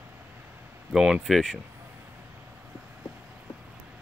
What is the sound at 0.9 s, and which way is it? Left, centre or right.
Speech, centre.